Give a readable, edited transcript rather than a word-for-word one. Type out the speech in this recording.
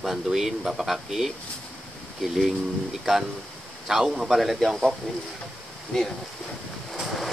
Bantuin Bapak Kaki giling ikan caung apa lele Tiongkok ini. Ini ya, Mas.